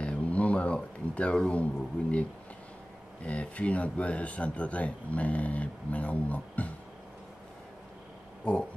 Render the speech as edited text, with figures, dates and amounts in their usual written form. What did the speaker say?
Un numero intero lungo, quindi fino a 263 meno 1 o.